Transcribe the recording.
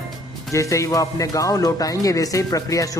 जैसे ही वह अपने गांव लौट आएंगे वैसे ही प्रक्रिया शुरू।